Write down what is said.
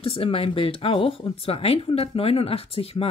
Es in meinem Bild auch, und zwar 189 Mal.